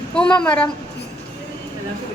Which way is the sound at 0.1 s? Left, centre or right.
Centre.